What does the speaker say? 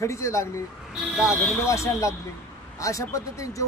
खडीचे लागले, 10 गमले वाशान लागले. अशा पद्धतीने.